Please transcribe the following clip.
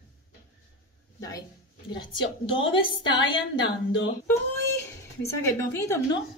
Dai, grazie. Dove stai andando? Poi, mi sa che abbiamo finito, no?